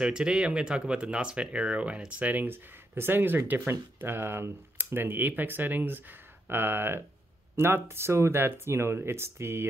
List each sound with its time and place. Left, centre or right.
0.0 s speech: centre; by 9.7 s right